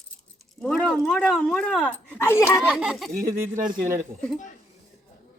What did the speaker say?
మూడు మూడు మూడు. అయ్యా. ఇది నడిపి, ఇది నడిపి.